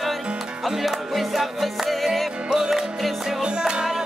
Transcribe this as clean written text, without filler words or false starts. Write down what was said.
A melhor coisa a fazer é pôr outro em seu lugar.